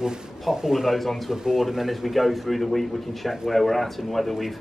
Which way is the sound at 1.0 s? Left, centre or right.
Centre.